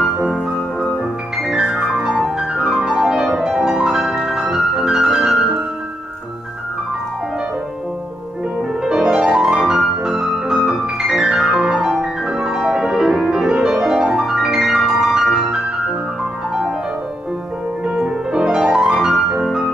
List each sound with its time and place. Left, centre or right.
1.5 s music: centre
8.8 s music: centre
17.8 s music: centre